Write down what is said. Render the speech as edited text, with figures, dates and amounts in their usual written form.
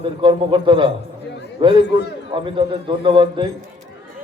কর্মকর্তারা very good, আমি তাদের ধন্যবাদ দেই।